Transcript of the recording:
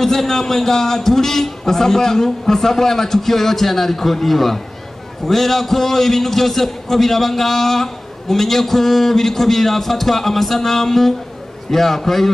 Muze namwe ngaha turi Kwa sababu haya matukio yote yanarekodiwa. Kubera ko ibintu byose ko biraba ngaha, mumenye ko biriko birafatwa amasanamu. Ya, kwa hiyo.